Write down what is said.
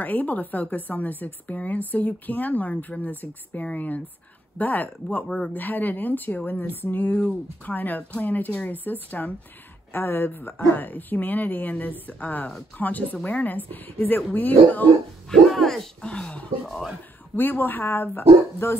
Able to focus on this experience so you can learn from this experience. But what we're headed into in this new kind of planetary system of humanity and this conscious awareness is that we will, hush, oh God, we will have those.